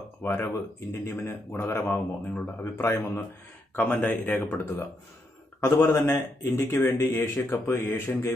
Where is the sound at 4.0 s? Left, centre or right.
Left.